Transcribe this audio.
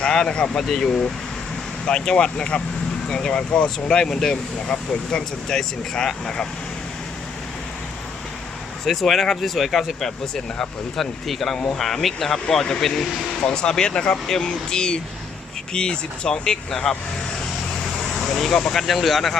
ค้านะครับว่าจะอยู่ ต่างจังหวัดนะครับต่างจังหวัดก็ส่งได้เหมือนเดิมนะครับเผื่อทุกท่านสนใจสินค้านะครับ สวยๆนะครับสวยๆ98%นะครับเผื่อทุกท่านที่กำลังมองหา mix นะครับ ก็จะเป็นของซาเบสนะครับ MG P12X นะครับ วันนี้ก็ประกันยังเหลือนะครับ